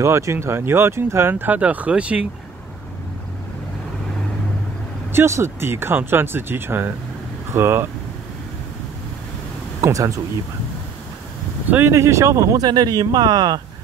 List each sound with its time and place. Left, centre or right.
0.0 s speech: right
1.3 s speech: right
5.1 s speech: right
9.8 s speech: right
11.9 s speech: right
12.5 s speech: right